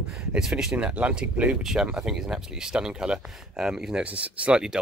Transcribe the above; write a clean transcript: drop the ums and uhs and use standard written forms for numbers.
It's finished in Atlantic blue, which I think is an absolutely stunning colour, even though it's a slightly dull.